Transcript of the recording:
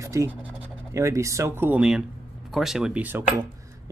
It would be so cool, man. Of course it would be so cool.